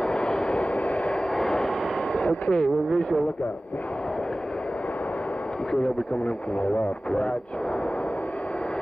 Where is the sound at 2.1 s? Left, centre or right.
Left.